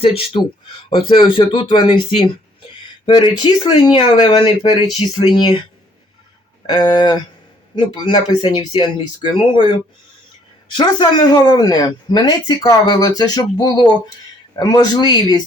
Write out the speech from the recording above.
Штук. Оце ось тут вони всі перечислені, але вони перечислені, ну, написані всі англійською мовою. Що саме головне? Мене цікавило, це щоб було можливість.